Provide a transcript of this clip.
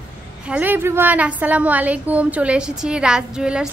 Hello everyone, আসসালামু আলাইকুম। চলে এসেছি রাজ জুয়েলার্স।